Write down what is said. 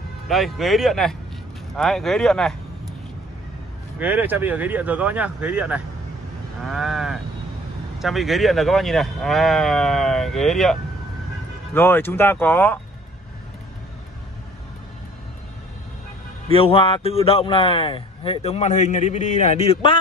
Đây, ghế điện này. Đấy, ghế điện này. Ghế điện trang bị ở ghế điện rồi các bác nhá, ghế điện này. Đấy. Trang bị ghế điện rồi các bác nhìn này. Ghế điện. Rồi chúng ta có điều hòa tự động này, hệ thống màn hình này, DVD này, đi được.